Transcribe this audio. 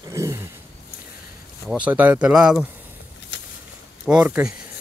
Voy a soltar de este lado porque